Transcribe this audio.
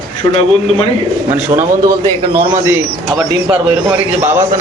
সোনা বন্ধু মানে? মানে সোনা বন্ধু বলতে একটা নর্মাদি আবার ডিম পারবো এরকম একটা কিছু বাবা আছে।